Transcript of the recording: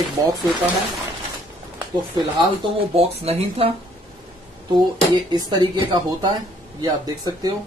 एक बॉक्स होता है, तो फिलहाल तो वो बॉक्स नहीं था, तो ये इस तरीके का होता है, ये आप देख सकते हो।